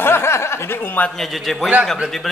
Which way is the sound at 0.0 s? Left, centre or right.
Left.